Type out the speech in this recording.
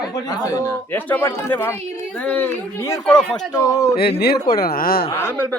ಎಷ್ಟು ಬರ್ತದೆ ಮಾಮ್? ನೀರ್ ಕೊಡೋ ಫಸ್ಟ್. ಏ, ನೀರ್ ಕೊಡೋಣ. ಆಮೇಲೆ.